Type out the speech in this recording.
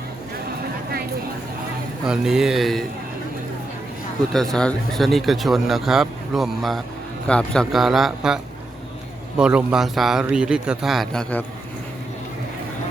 ตอนนี้ พุทธศาสนิกชนนะครับ ร่วมมากราบสักการะพระบรมสารีริกธาตุนะครับ